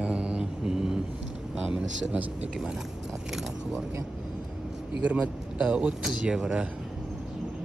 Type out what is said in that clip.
Mana bunisi yoki mana karta narxi bor ekan. 20, 30 yevro.